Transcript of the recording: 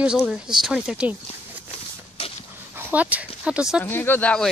Years older. This is 2013. What? How does that? I'm gonna go that way.